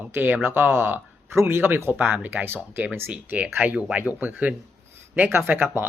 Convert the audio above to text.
เกม แล้วก็พรุ่งนี้ก็มีโคปาอเมริกาอีก2เกมเป็น 4 เกม ใครอยู่ไหวยกมือขึ้น เนสกาแฟกระป๋อง